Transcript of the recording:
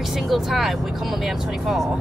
Every single time we come on the M24,